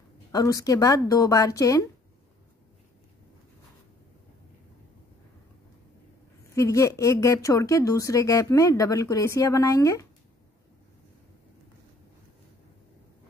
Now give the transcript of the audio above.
और उसके बाद 2 बार चेन, फिर ये एक गैप छोड़ के दूसरे गैप में डबल क्रोशिया बनाएंगे।